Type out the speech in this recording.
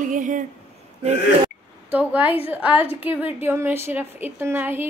लिए हैं। देखिए तो गाइस आज की वीडियो में सिर्फ इतना ही।